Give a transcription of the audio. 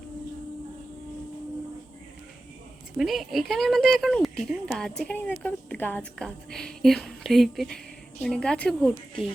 মানে এখানে আমাদের এখন তুমি গাছ যেখানেই দেখো গাছ গাছ এরকম টাইপের, মানে গাছে ভর্তি।